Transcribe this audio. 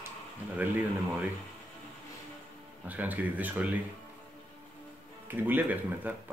Έλα, δεν λύωνε, μωρή. Μας κάνεις και τη δύσκολη. Και την πουλεύει αυτή μετά.